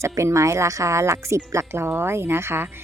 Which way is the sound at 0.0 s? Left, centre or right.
Right.